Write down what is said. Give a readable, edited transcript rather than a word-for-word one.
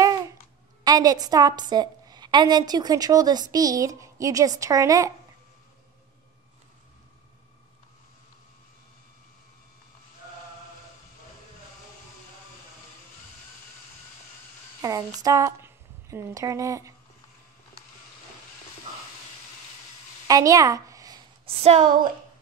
And it stops it. And then to control the speed, you just turn it. And then stop, and then turn it. And yeah, so.